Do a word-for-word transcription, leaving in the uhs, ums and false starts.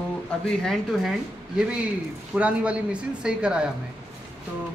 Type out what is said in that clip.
अभी hand to hand ये भी पुरानी वाली मशीन सही कराया मैं तो।